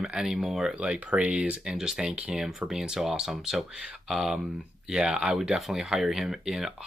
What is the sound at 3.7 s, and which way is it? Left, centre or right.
Speech, right.